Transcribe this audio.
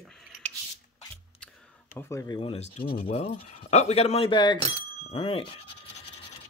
Hopefully everyone is doing well. Oh, we got a money bag. All right.